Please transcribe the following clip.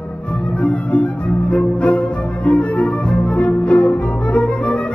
(no speech)